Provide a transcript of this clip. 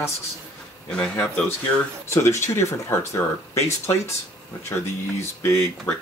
Masks, and I have those here. So there's two different parts. There are base plates, which are these big